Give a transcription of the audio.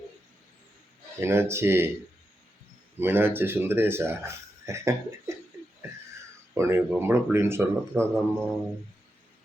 மீனாட்சி, மீனாட்சி சுந்தரேசா, உன்னை பொம்பளை புள்ளின்னு சொல்லக்கூடாதம்மா.